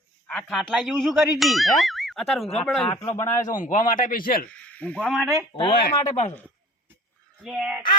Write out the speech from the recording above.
આ ખાટલા જેવું શું કરી હતી? હે? આ તાર ઊંઘવા બનાવ્યું. ખાટલો બનાવ્યો છે ઊંઘવા માટે સ્પેશિયલ. ઊંઘવા માટે? તારા માટે પાછો. લે.